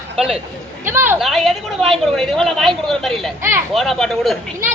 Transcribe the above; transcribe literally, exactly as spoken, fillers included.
சொல்லு. ஏம்மா? நான் எது கூட வாங்கி கொடுக்குறேன்? இது மேல வாங்கி கொடுக்குற மாதிரி இல்ல. ஆ. போனா பாட்டு விடு. என்ன?